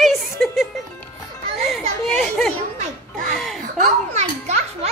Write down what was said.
I look so crazy. Oh my gosh. Oh my gosh. What?